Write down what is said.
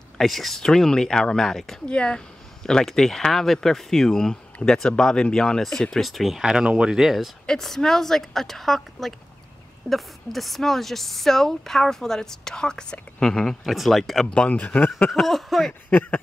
It's extremely aromatic. Yeah. Like they have a perfume that's above and beyond a citrus tree. I don't know what it is. It smells like a like the smell is just so powerful that it's toxic. It's like abundant.